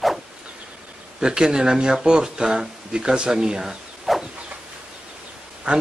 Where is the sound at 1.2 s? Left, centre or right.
Centre.